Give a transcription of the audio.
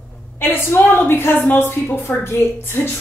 And it's normal because most people forget to